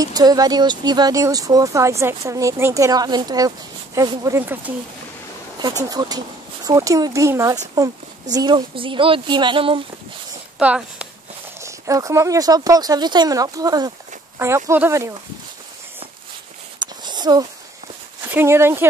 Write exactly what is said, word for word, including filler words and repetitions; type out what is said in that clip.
Two videos, three videos, four, five, six, seven, eight, nine, ten, eleven, twelve, thirteen, fourteen, fifteen, thirteen, fourteen. fourteen would be maximum, zero, zero would be minimum. But it'll come up in your sub box every time I upload, I upload a video. So, if you're new around here,